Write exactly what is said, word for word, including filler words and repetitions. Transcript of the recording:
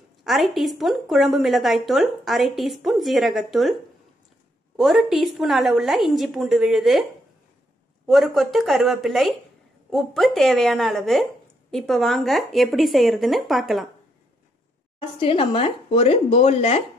அரை டீஸ்பூன் குழம்பு மிளகாய்த்தூள், அரை டீஸ்பூன் ஜீரகத்தூள், ஒரு டீஸ்பூன் அளவுள்ள இஞ்சி பூண்டு விழுது, ஒரு கொத்து கருவேப்பிலை, உப்பு தேவையான அளவு. இப்போ வாங்க எப்படி செய்யறதுன்னு பார்க்கலாம். ஃபஸ்ட்டு நம்ம ஒரு பவுலில்